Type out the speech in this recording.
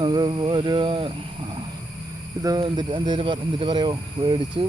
ഒരു ഇത് എന്നിട്ട് പറയുമോ മേടിച്ച്.